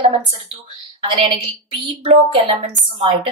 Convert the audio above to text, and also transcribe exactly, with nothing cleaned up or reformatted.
Elements എടുത്തു. അങ്ങനെയാണെങ്കിൽ P block എലമെന്റ്സുമായിട്ട്.